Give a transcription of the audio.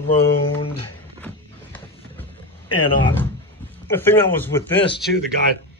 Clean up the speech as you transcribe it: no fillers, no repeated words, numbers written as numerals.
Droned. And the thing that was with this too, the guy